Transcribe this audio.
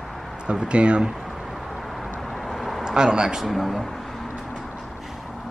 Of the cam. I don't actually know though.